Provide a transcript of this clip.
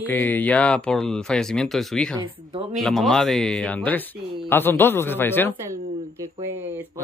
Que ya por el fallecimiento de su hija, Pues la mamá de Andrés. Sí, Ah, son dos los que fallecieron. Dos, el que fue esposo.